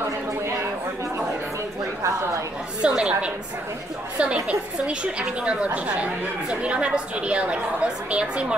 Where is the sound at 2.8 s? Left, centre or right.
Centre.